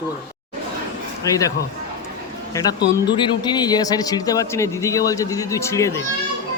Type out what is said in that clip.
এই দেখো একটা তন্দুরি রুটি নিয়ে যে সাইডে ছিঁড়তে পারছি না, দিদিকে বলছে দিদি তুই ছিঁড়ে দে।